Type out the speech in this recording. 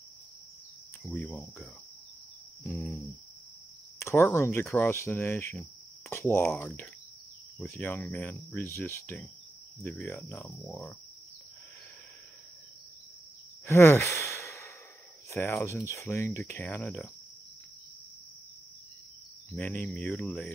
We won't go. Courtrooms across the nation clogged with young men resisting the Vietnam War. Thousands fleeing to Canada. Many mutilated.